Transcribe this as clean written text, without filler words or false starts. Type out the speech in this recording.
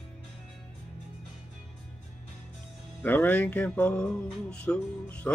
The rain can fall so